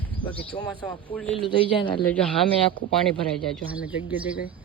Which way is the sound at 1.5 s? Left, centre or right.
Centre.